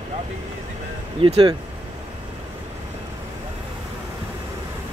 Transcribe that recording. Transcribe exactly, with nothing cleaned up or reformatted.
Y'all be easy, man. You too.